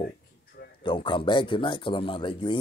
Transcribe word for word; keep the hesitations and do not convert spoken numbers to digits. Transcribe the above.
Don't come back tonight because I'm not letting you in.